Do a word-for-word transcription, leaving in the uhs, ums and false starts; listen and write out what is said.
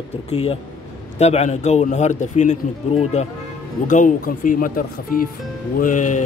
التركية. طبعا الجو النهارده فيه نسمة برودة، وجو كان فيه مطر خفيف و.